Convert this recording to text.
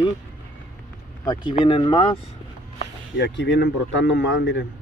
Aquí vienen más y aquí vienen brotando más, miren.